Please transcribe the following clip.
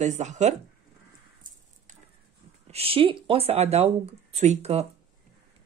De zahăr și o să adaug țuică.